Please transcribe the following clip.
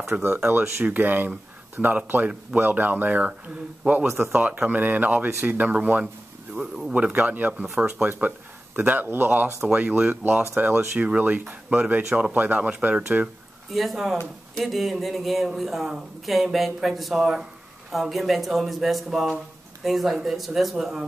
After the LSU game, to not have played well down there, what was the thought coming in? Obviously, number one would have gotten you up in the first place, but did that loss, the way you lost to LSU, really motivate y'all to play that much better too? Yes, it did. And then again, we came back, practiced hard, getting back to Ole Miss basketball, things like that. So that's what